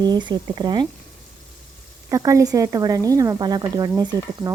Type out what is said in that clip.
சேர்த்துக்கிறேன். தக்காளி சேர்த்த உடனே நம்ம பலாக்கொட்டை உடனே சேர்த்துக்கணும்.